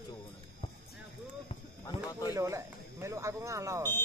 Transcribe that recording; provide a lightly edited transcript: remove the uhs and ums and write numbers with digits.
Ngono kuwi lho lek melu aku ngalor.